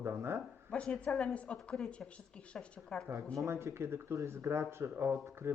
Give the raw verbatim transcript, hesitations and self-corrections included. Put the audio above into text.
Dane. Właśnie celem jest odkrycie wszystkich sześciu kart. Tak, w momencie, kiedy któryś z graczy odkrywa